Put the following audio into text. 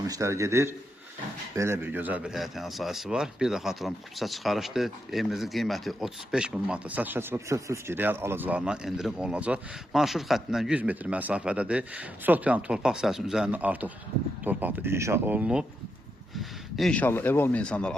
İşləri gedir. Belə bir gözəl bir həyətyan sahəsi var. Bir də xatırlam, kupça çıxarışdır. Evimizin qiyməti 35 min manata satışa çıxıb. Sözsüz ki, real alıcılarına endirim olunacaq. Marşrut xəttindən 100 metr məsafədədir. Sotyan torpaq sahəsinin üzərində artıq torpaqda inşa olunub. İnşallah ev olmayan insanlar.